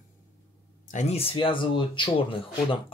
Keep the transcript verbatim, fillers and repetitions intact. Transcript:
Они связывают черных ходом.